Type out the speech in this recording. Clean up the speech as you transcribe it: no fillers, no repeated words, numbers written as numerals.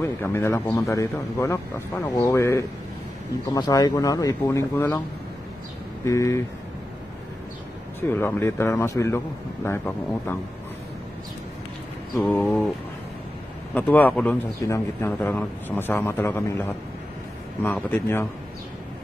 Uwi, kami na lang pumunta rito. Sabi ko, anak, paano ko uwi? Yung pamasahe ko na ano, ipunin ko na lang. Eh, kasi wala, maliit na naman sweldo ko. Dami pa akong utang. So, natuwa ako doon sa binanggit niya na talagang sama-sama talaga kaming lahat. Mga kapatid niya.